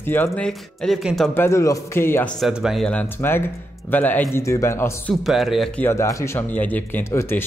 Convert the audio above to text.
Kiadnék. Egyébként a Battle of Chaos setben jelent meg, vele egy időben a Super Rare kiadás is, ami egyébként 5 és